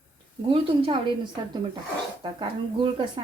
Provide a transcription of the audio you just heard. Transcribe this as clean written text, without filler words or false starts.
गूळ तुमच्या आवडीनुसार तुम्ही टाकू शकता, कारण गूळ कसा